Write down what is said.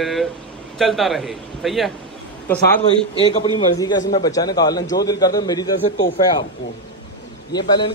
चलता रहे, सही है। तो साथ भाई एक अपनी मर्जी का इसमें बच्चा निकालना, जो दिल करता है मेरी तरफ से तोहफा है आपको। ये पहले।